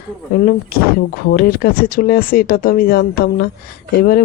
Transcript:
বললাম কি ঘরের কাছে চলে আসে, এটা তো আমি জানতাম না। এবারে।